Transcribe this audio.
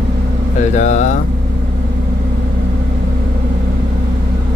잘자.